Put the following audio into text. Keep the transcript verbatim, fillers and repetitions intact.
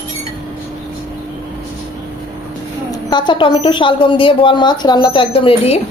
কাঁচা টমেটো শালগম দিয়ে বোয়াল মাছ রান্না তো একদম রেডি।